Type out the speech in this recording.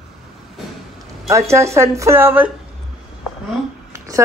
अच्छा, सनफ्लावर।